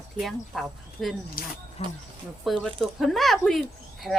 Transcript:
เถียงเฝ้าเพิ่นน่ะเนาะ ค่ะ หนูเปิดประตูเพิ่นมาผู้ดีแผ